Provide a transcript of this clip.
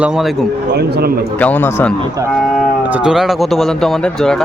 আসসালামু আলাইকুম। ওয়ালাইকুম সালাম ভাই। কেমন আছেন? আচ্ছা, জোড়াটা কত বলেন তো আমাদের জোড়াটা?